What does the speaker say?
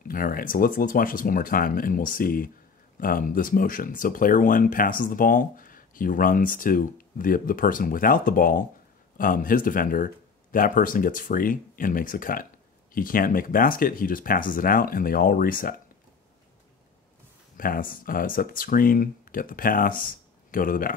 All right, so let's watch this one more time and we'll see this motion. So player one passes the ball. He runs to the person without the ball, his defender. That person gets free and makes a cut. He can't make a basket. He just passes it out and they all reset. Pass, set the screen, get the pass, go to the basket.